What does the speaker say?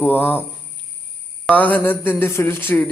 വാഹനത്തിന്റെ ഫിൽറ്റർ.